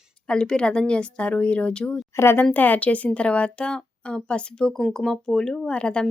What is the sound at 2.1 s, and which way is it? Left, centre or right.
Speech, left.